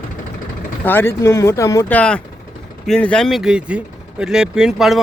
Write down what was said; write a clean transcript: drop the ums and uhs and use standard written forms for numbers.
આ રીતનું મોટા મોટા પીણ જામી ગઈ હતી, એટલે પીણ પાડવા.